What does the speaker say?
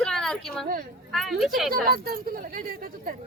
राहणार की मग काय विषय का? मतदान तुम्हाला घड्याळ का तुतारी?